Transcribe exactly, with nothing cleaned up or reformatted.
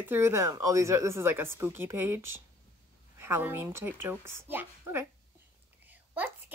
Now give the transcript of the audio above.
Through them. Oh, these are, this is like a spooky page. Halloween type jokes. Yeah. Okay. What's